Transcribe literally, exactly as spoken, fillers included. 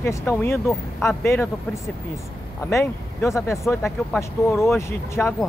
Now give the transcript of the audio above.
Que estão indo à beira do precipício. Amém? Deus abençoe. Está aqui o pastor hoje, Tiago.